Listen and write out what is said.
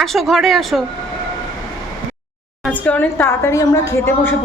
আসো ঘরে আসো। আজকে অনেক তাড়াতাড়ি আমরা খেতে বসে।